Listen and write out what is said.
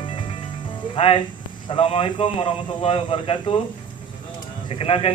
Hai, Assalamualaikum warahmatullahi wabarakatuh. Saya kenalkan.